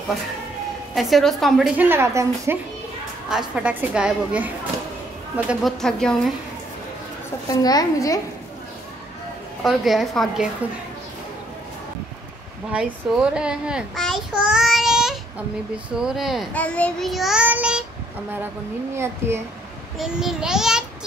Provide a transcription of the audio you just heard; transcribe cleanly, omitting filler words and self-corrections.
ऐसे रोज़ कंपटीशन लगाता है मुझसे, आज फटाक से गायब हो गया। मतलब बहुत थक गया हूँ मैं, सब तंग आया मुझे और गया, भाग गया खुद। भाई सो रहे हैं, भाई सो रहे, मम्मी भी सो रहे हैं, मम्मी भी सो रहे। हमारा को नींद नहीं आती है, नींद नहीं आती।